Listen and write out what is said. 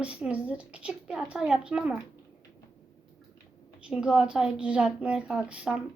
Missinizdir. Küçük bir hata yaptım ama. Çünkü o hatayı düzeltmeye kalksam.